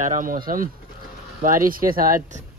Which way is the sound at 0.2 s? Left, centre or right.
Right.